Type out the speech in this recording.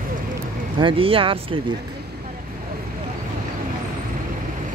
هذه هي عرس البيك.